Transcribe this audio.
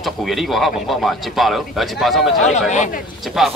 足贵的，你外口问看觅，100落，来100上面一100块，100。